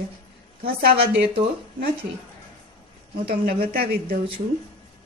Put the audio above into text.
ઘસાવા દેતો નથી. હું તમને બતાવી જ દઉં છું.